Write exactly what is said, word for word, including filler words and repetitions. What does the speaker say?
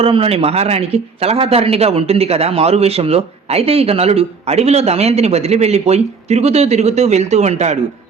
పురంలోని మహారాణికి సలహాదారునిగా ఉంటుంది కదా మారువేషంలో. అయితే ఇక నలుడు అడవిలో దమయంతిని వదిలి వెళ్ళిపోయి తిరుగుతూ తిరుగుతూ వెళ్తూ ఉంటాడు.